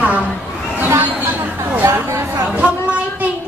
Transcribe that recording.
ทำไมติ่ง